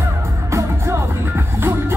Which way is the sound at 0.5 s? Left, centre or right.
Right.